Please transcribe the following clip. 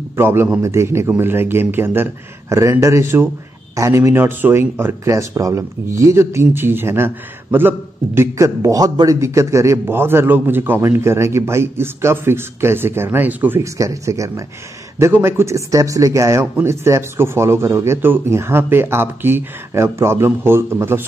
Problem हमें देखने को मिल रहा है गेम के अंदर, render issue, enemy not showing और क्रैश प्रॉब्लम। ये जो तीन चीज है ना, मतलब दिक्कत, बहुत बड़ी दिक्कत कर रही है। बहुत सारे लोग मुझे कमेंट कर रहे हैं कि भाई इसका फिक्स कैसे करना है, इसको फिक्स कैसे करना है। देखो मैं कुछ स्टेप्स लेके आया हूँ, उन स्टेप्स को फॉलो करोगे तो यहाँ पे आपकी प्रॉब्लम हो मतलब।